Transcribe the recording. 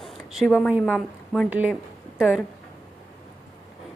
शिवमहिमा म्हटले तर.